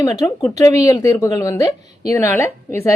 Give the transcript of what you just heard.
மற்றும் குற்றவியல் தீர்ப்புகள் வந்து இதனால.